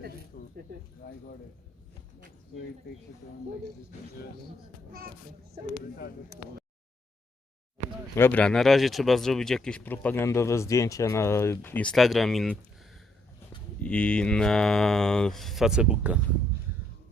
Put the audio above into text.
I got it. So it takes a turn like this. Dobra, na razie trzeba zrobić jakieś propagandowe zdjęcia na Instagram i na Facebooka.